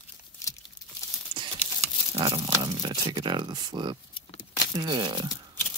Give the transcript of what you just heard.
I don't want, I'm gonna take it out of the flip. Yeah.